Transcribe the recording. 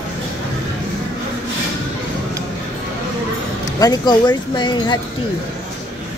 Maniko, where's my hot tea?